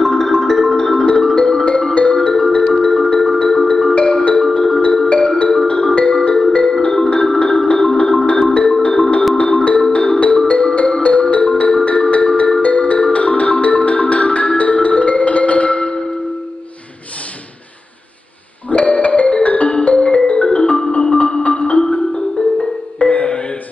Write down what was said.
Yeah, it's.